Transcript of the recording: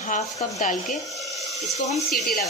Half cup डाल के इसको हम सीटी लगा।